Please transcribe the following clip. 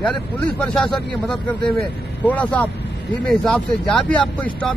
यानी पुलिस प्रशासन की मदद करते हुए थोड़ा सा धीमे हिसाब से जहाँ भी आपको स्टॉप।